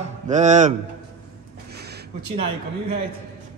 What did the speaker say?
Nem. Hogy csináljuk a műhelyt.